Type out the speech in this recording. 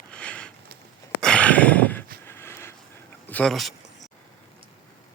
Зараз.